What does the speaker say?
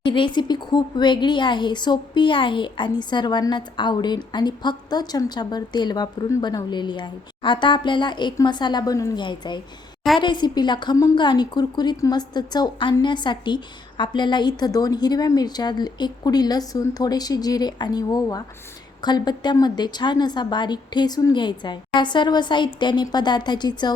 ही recipe खूप वेगळी आहे, सोपी आहे आणि सर्वांनाच आवडेल आणि फक्त चमचाभर तेल वापरून बनवलेली आहे. आता आपल्याला एक मसाला बनवून घ्यायचा आहे. ह्या रेसिपीला खमंग आणि कुरकुरीत मस्त चव आणण्यासाठी आपल्याला इथं 2 हिरव्या मिरच्या, 1 कुडी लसूण, थोडेसे जिरे आणि ओवा खलबत्त्यामध्ये छान असा बारीक ठेसून घ्यायचा आहे. ह्या सर्व साहित्याने पदार्थाची चव.